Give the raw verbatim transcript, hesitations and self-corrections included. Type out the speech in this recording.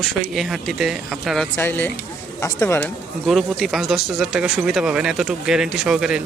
অবশ্যই এই হাটটিতে আপনারা চাইলে আসতে পারেন। গরু প্রতি পাঁচ দশ হাজার টাকা সুবিধা পাবেন, এতটুকু গ্যারেন্টি সহকারে।